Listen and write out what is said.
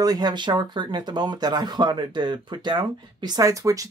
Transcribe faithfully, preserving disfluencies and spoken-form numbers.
Really have a shower curtain at the moment that I wanted to put down. Besides which,